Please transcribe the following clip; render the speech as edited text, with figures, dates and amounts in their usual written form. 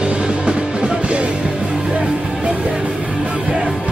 Don't care. Don't care. Don't care. Don't care.